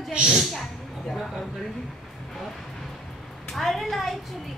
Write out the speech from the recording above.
अपना काम करेंगे। अरे लाइट चली।